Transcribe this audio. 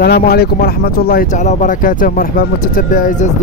السلام عليكم ورحمة الله تعالى وبركاته. مرحبا متتبعي عزاز.